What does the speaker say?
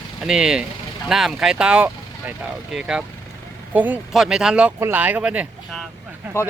อันนี้น้ำไข่เต้าไข่เต้าโอเคครับ คงทอดไม่ทันหรอกคนหลายครับวันนี้ ครับ ทอด